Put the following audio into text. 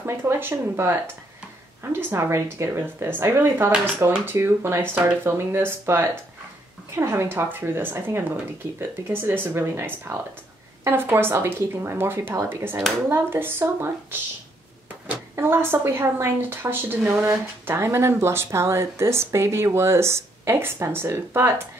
My collection, but I'm just not ready to get rid of this. I really thought I was going to when I started filming this, but kind of having talked through this, I think I'm going to keep it because it is a really nice palette. And of course, I'll be keeping my Morphe palette because I love this so much. And last up, we have my Natasha Denona Diamond and Blush palette. This baby was expensive, but